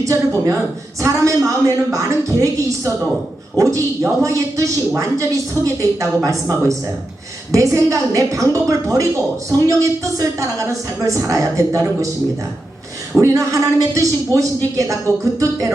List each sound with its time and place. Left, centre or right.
0.0 s a man's voice: right
4.2 s a man's voice: right
13.1 s a man's voice: right